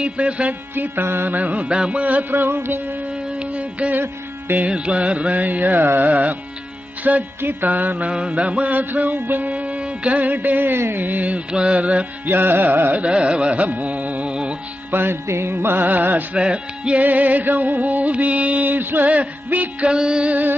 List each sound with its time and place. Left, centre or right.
0.0 s carnatic music: right
0.7 s music: right
3.9 s music: right
4.6 s music: right
8.1 s music: centre
12.3 s carnatic music: right
12.9 s carnatic music: right
13.7 s music: right
14.9 s music: right
15.2 s music: right
15.5 s music: right
16.3 s carnatic music: right
17.0 s music: right
19.9 s carnatic music: centre